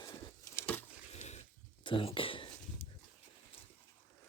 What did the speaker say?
Так.